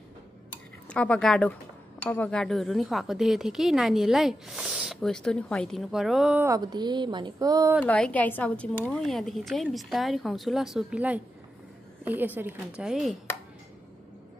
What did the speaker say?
अब गाडोहरू नि खुवाएको देखेको थिएँ कि नानीहरूलाई, हो यस्तो नि खुवाइदिनु पऱ्यो अबदेखि भनेको। ल है गाइस, अब चाहिँ म यहाँदेखि चाहिँ बिस्तारै खुवाउँछु ल सोपीलाई। ए यसरी खान्छ है।